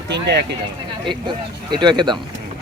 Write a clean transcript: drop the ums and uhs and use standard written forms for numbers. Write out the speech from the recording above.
তিনটা একই দাম। এটাও একই দাম।